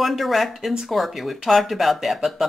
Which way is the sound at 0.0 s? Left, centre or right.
Centre.